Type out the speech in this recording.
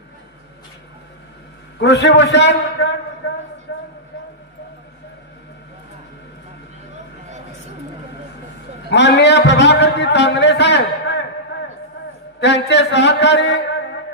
कृषीभूषण माननीय प्रभाकरजी चांदणे साहेब, त्यांचे सहकारी.